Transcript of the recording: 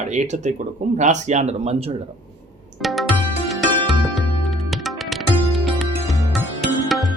ஏற்றத்தை கொடுக்கும். ராசியா நிறம் மஞ்சள் நிறம்.